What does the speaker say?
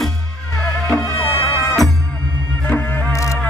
(no speech)